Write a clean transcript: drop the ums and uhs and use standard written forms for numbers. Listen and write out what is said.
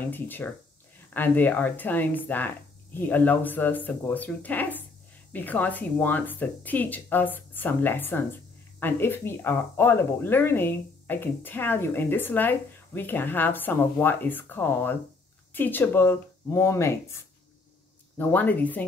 Teacher. And there are times that he allows us to go through tests because he wants to teach us some lessons. And if we are all about learning, I can tell you in this life, we can have some of what is called teachable moments. Now, one of the things